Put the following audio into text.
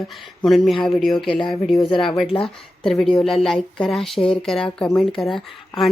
म्हणून मी हा व्हिडिओ केला. व्हिडिओ जर आवडला तर व्हिडिओला लाईक करा, शेअर करा, कमेंट करा आणि.